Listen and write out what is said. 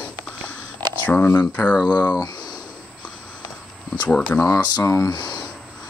It's running in parallel. It's working awesome.